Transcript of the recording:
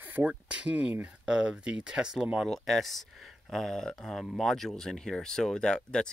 14 of the Tesla Model S modules in here. So that's